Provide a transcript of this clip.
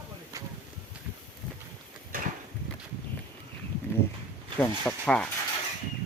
นี่เครื่องซักผ้า